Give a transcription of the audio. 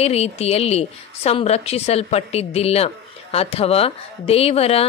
ರೀತಿಯಲ್ಲಿ ಸಂರಕ್ಷಿಸಲ್ಪಟ್ಟಿದ್ದಿಲ್ಲ ಅಥವಾ ದೇವರ.